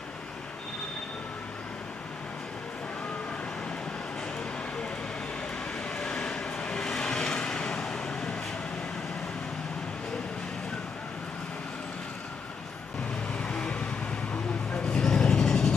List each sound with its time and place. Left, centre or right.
6.0 s vehicle: centre
13.4 s vehicle: left